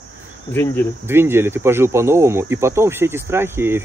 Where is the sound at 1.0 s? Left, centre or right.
Centre.